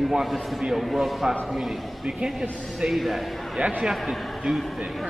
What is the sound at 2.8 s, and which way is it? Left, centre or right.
A man's voice, centre.